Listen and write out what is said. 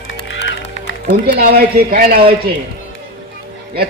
कोणते लावायचे, काय लावायचे? या.